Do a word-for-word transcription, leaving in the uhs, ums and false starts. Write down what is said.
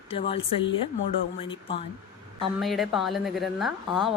വാത്സല്യ മൊടോമനിപ്പാൻ. അമ്മയുടെ പാല് നുകരുന്ന ആ.